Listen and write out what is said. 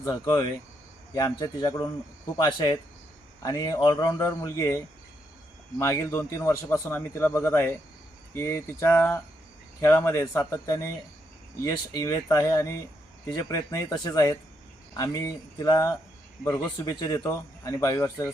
झळकावे या आमच्या तिच्याकडून खूप आशा आहेत आणि ऑलराऊंडर मुलगी आहे. मागील 2-3 वर्षापासून आम्ही तिला बघत आहे की तिच्या खेळामध्ये सातत्याने यश येत आहे आणि तिचे प्रयत्नही तसेच आहेत. आम्ही तिला भरघोस शुभेच्छा देतो आणि भावी वाटचाल.